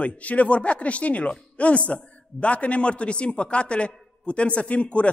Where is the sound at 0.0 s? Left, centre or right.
Left.